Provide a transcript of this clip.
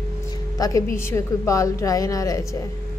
ताकि बीच में कोई बाल ड्राई ना रह जाए।